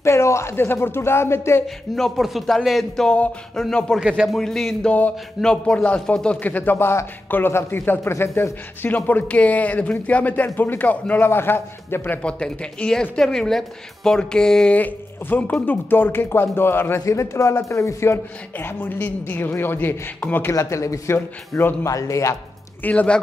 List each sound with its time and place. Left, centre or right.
0.0 s a man's voice: left
2.0 s a woman's voice: centre
4.8 s a man's voice: left
5.4 s a man's voice: centre; by 12.2 s left
12.2 s a woman's voice: centre
14.8 s a man's voice: left
17.0 s a man's voice: left
20.5 s a man's voice: left
22.8 s a woman's voice: centre